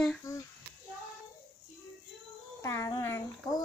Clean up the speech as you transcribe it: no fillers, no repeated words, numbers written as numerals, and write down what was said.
Tanganku.